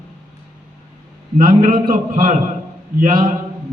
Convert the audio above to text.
नांगराचा फाळ या.